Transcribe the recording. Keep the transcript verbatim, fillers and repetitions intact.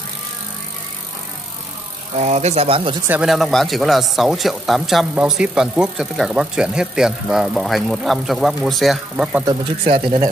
À, cái giá bán của chiếc xe bên em đang bán chỉ có là sáu triệu tám trăm, bao ship toàn quốc cho tất cả các bác chuyển hết tiền và bảo hành một năm cho các bác mua xe. Các bác quan tâm đến chiếc xe thì liên hệ.